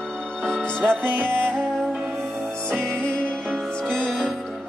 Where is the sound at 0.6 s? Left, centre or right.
Centre.